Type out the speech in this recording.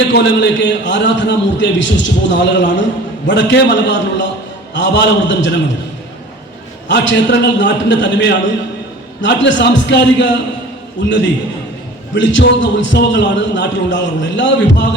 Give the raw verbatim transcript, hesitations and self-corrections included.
കോലങ്ങളെയൊക്കെ ആരാധനാമൂർത്തിയെ വിശ്വസിച്ചു പോകുന്ന ആളുകളാണ് വടക്കേ മലബാറിലുള്ള ആബാലവൃദ്ധം ജനങ്ങളും. ആ ക്ഷേത്രങ്ങൾ നാട്ടിന്റെ തനിമയാണ്. നാട്ടിലെ സാംസ്കാരിക ഉന്നതി വിളിച്ചോതുന്ന ഉത്സവങ്ങളാണ് നാട്ടിലുണ്ടാകാറുള്ളത്. എല്ലാ വിഭാഗ.